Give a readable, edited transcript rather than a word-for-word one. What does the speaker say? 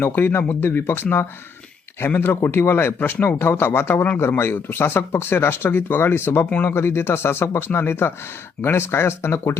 નોકરીના મુદ્દે વિપક્ષના હેમેન્દ્ર કોઠીવાલાએ પ્રશ્ન ઉઠાવતા વાતાવરણ ગરમાયું હતું. શાસક પક્ષે રાષ્ટ્રગીત વગાડી સભા પૂર્ણ કરી દેતા શાસક પક્ષના નેતા ગણેશ કાયસ્થ અને કોઠી.